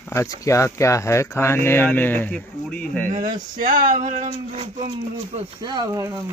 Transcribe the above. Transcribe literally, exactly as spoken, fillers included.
आज क्या क्या है खाने में? देखिए पूरी है। नरस्याभरणं रूपं रूपस्याभरणं।